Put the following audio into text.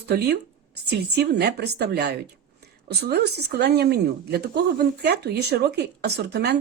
Столів стільців не приставляють. Особливості складання меню. Для такого бенкету є широкий асортимент.